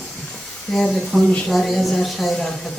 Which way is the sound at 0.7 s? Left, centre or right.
Centre.